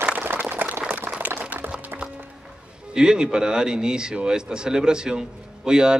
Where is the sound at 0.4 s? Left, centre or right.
Right.